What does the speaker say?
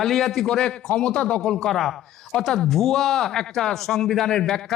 জালিয়াতি করে ক্ষমতা দখল করা, অর্থাৎ ভুয়া একটা সংবিধানের ব্যাখ্যা।